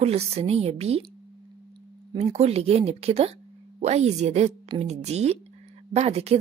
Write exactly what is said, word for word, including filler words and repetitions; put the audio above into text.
كل الصينية بيه من كل جانب كده، واي زيادات من الدقيق. بعد كده.